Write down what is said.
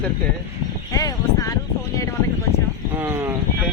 ఒకసారి ఫోన్ చేయడం వల్ల ఇక్కడికి వచ్చాం.